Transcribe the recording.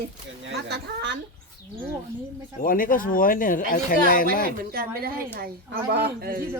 มาตรฐาน โอ้อันนี้ไม่ใช่ โอ้อันนี้ก็สวยเนี่ย อันนี้ แข็งแรงมาก ก็เอาไว้ให้เหมือนกันไม่ได้ให้ใคร เอาบ่ เออ